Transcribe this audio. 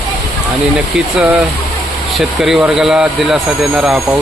आणि नक्कीच शेतकरी वर्गाला दिलासा देणारा हा पाऊस.